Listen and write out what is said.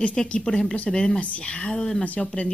Este aquí, por ejemplo, se ve demasiado, demasiado prendido.